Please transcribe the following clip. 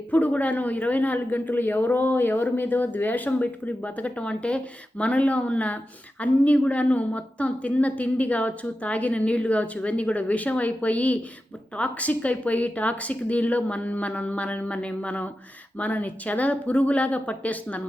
ఎప్పుడు కూడాను 24 గంటలు ఎవరో ఎవరి మీదో ద్వేషం పెట్టుకుని బతకటం అంటే మనలో ఉన్న అన్నీ కూడాను మొత్తం తిన్న తిండి కావచ్చు, తాగిన నీళ్లు కావచ్చు, ఇవన్నీ కూడా విషం అయిపోయి టాక్సిక్ అయిపోయి టాక్సిక్ దీనిలో మనల్ని చెద పురుగులాగా పట్టేస్తుంది.